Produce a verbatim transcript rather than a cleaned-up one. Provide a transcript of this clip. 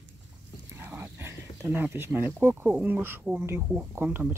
Ja, dann habe ich meine Gurke umgeschoben, die hochkommt, damit